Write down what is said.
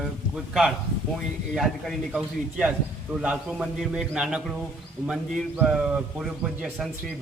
ભૂતકાળ હું યાદ કરીને કહું છું ઇતિહાસ, તો લાલપુર મંદિરમાં એક નાનકડું મંદિર પૂર્વ પૂજ્ય સંત શ્રી.